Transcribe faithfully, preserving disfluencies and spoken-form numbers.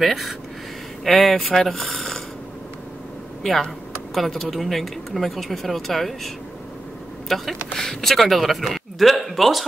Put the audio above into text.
Weg. En vrijdag, ja, kan ik dat wel doen, denk ik. Dan ben ik volgens mij verder wel thuis. Dacht ik. Dus dan kan ik dat wel even doen. De boodschap.